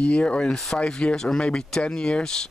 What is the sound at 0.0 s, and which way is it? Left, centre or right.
Speech, left.